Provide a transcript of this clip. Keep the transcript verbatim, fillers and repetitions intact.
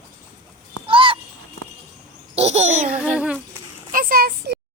S S.